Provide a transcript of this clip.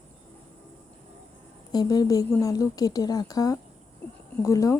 এবার বেগুন আলু কেটে রাখাগুলো।